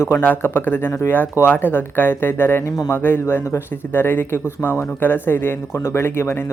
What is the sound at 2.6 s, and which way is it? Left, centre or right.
Speech, left.